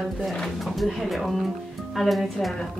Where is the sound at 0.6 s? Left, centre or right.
Centre.